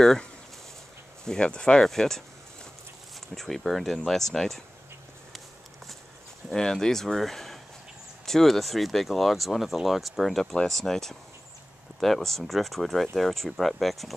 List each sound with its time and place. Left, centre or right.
0.0 s speech: centre
1.9 s a sound: centre
3.2 s speech: centre
6.5 s speech: centre